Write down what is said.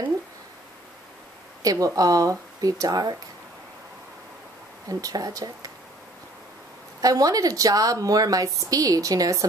It will all be dark and tragic. I wanted a job more my speed, you know,